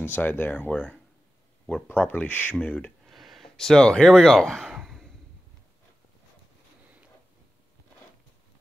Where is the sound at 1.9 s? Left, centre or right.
Left.